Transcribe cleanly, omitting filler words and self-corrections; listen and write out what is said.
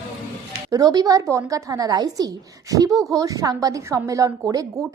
রবিবার বনগাঁ থানার আইসি শিবু ঘোষ সাংবাদিক সম্মেলন করে গোটা।